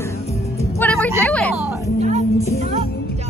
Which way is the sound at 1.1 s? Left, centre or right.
Centre.